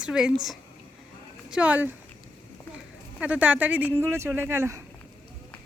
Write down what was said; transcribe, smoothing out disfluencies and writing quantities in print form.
Bench. চল, এত তাড়াতাড়ি দিনগুলো চলে গেল।